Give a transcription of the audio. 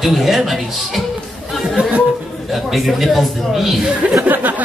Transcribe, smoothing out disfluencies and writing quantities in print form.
Do him. I mean, shit. Got bigger nipples than me.